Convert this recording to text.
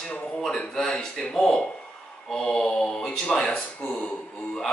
の方までデザインしても一番安く。